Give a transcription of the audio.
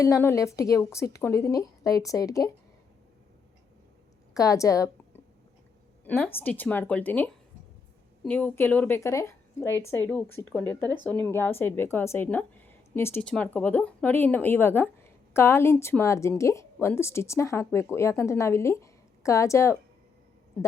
ಇಲ್ಲಿ ನಾನು ಲೆಫ್ಟಿಗೆ ಉಕ್ಸ್ ಇಟ್ಕೊಂಡಿದ್ದೀನಿ, ರೈಟ್ ಸೈಡ್ಗೆ ಕಾಜಾನ ಸ್ಟಿಚ್ ಮಾಡ್ಕೊಳ್ತೀನಿ. ನೀವು ಕೆಲವ್ರು ಬೇಕಾದ್ರೆ ರೈಟ್ ಸೈಡು ಉಕ್ಸ್ ಇಟ್ಕೊಂಡಿರ್ತಾರೆ. ಸೊ ನಿಮ್ಗೆ ಯಾವ ಸೈಡ್ ಬೇಕೋ ಆ ಸೈಡನ್ನ ನೀವು ಸ್ಟಿಚ್ ಮಾಡ್ಕೋಬೋದು. ನೋಡಿ, ಇನ್ನು ಇವಾಗ 1/4 ಇಂಚ್ ಮಾರ್ಜಿನ್ಗೆ ಒಂದು ಸ್ಟಿಚ್ನ ಹಾಕಬೇಕು. ಯಾಕಂದರೆ ನಾವಿಲ್ಲಿ ಕಾಜಾ.